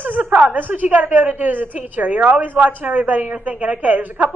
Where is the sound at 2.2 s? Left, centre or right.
Right.